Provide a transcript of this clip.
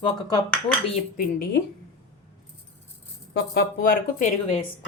ఒక కప్పు బియ్యం పిండి, ఒక కప్పు వరకు పెరుగు వేసుకో.